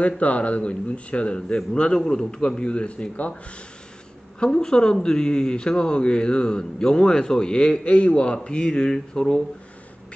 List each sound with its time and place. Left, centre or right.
0.0 s speech: left
4.4 s speech: centre